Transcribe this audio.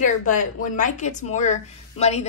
But when Mike gets more money